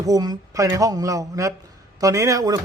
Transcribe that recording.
ภูมิภายในห้องของเรานะครับ ตอนนี้เนี่ยอุณห